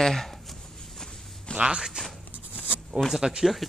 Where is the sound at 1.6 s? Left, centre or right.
Right.